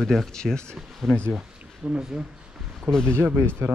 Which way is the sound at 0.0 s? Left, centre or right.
Centre.